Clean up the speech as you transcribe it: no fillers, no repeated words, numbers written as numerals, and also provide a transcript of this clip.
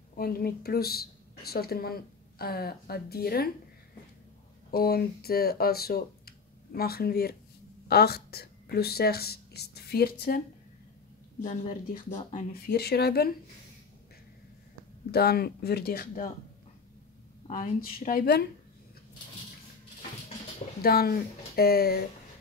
Und mit Plus sollte man addieren. Und also machen wir 8 plus 6 ist 14. Dann werde ich da eine 4 schreiben. Dann würde ich da 1 schreiben. Dann